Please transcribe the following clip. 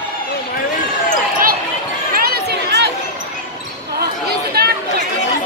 Use the backboard.